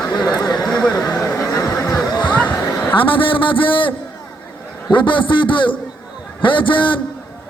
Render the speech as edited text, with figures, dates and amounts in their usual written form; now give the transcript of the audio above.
আমাদের মাঝে উপস্থিত হয়েছেন।